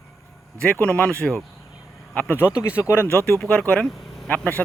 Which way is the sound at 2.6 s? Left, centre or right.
Left.